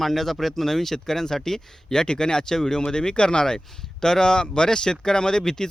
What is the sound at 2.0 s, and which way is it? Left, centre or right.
Speech, left.